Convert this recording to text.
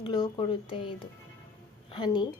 Glow ಕೊಡುತ್ತೆ ಇದು ಹನಿ.